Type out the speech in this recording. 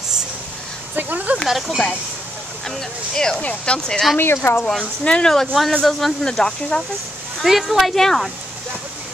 It's like one of those medical beds. Ew. Here. Don't say that. Tell me your problems. No, like one of those ones in the doctor's office. So you have to lie down.